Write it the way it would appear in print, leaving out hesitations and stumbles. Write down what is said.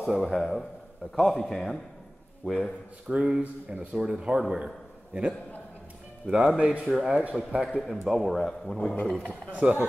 Also have a coffee can with screws and assorted hardware in it that I made sure I actually packed it in bubble wrap when we moved. So.